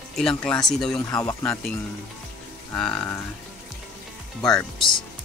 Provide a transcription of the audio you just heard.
Ilang klase daw yung hawak nating barbs.